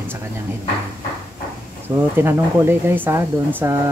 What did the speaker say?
Sa kanyang headlight. So tinanong ko ulit guys ha, doon sa